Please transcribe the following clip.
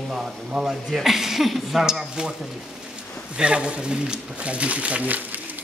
Ладно, молодец. Заработали. Заработали. Подходите ко мне.